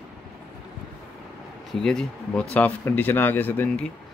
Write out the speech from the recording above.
ठीक है जी, बहुत साफ कंडीशन है आगे से तो इनकी।